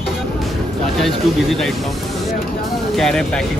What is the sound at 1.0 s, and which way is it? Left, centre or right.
Speech, centre.